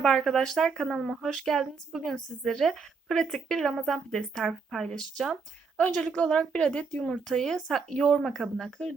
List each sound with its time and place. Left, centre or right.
0.0 s speech: centre
5.7 s a woman's voice: left
7.0 s speech: centre